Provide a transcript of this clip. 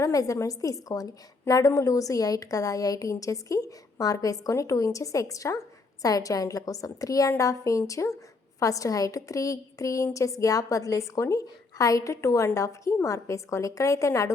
Measurements తీసుకోవాలి. నడుము loose 8 కదా, 8 ఇంచెస్కి మార్క్ వేసుకొని 2 inches extra side జాయింట్ల కోసం, 3.5 inch first height, 3 inches gap వదిలేసుకొని హైట్ 2.5కి మార్క్ వేసుకోవాలి. ఎక్కడైతే నడుము